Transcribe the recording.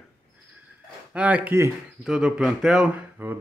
Aqui todo o plantel. Vou